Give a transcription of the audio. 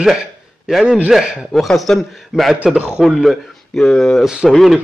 نجح، يعني نجح، وخاصة مع التدخل الصهيوني.